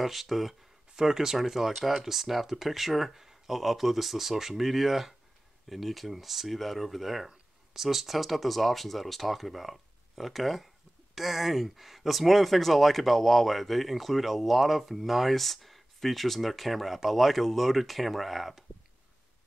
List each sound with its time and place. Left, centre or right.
0.0 s speech: centre